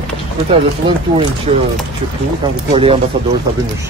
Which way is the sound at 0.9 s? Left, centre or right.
Centre.